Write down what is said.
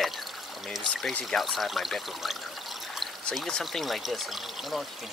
I mean, it's basically outside my bedroom right now. So even something like this, I don't know if you can.